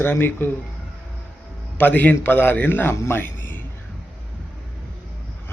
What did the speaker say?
మీకు 15-16 ఏళ్ళ అమ్మాయిని.